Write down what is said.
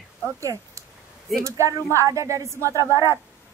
Oke. Sebutkan rumah adat dari Sumatera Barat.